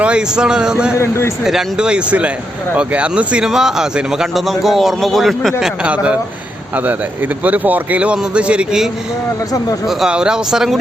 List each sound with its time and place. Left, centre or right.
0.0 s a man's voice: centre
0.9 s speech: left
1.5 s a man's voice: centre
7.4 s a man's voice: right; by 10.8 s centre